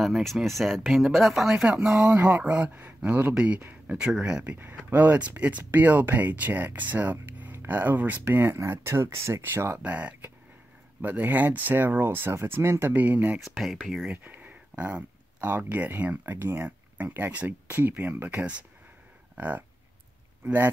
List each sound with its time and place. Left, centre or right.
0.0 s speech: centre
2.0 s speech: right
4.8 s speech: right
8.5 s speech: right
9.8 s speech: right
12.9 s speech: right
13.4 s speech: centre
14.1 s a sound: right
15.4 s speech: right
16.6 s speech: right
18.3 s speech: right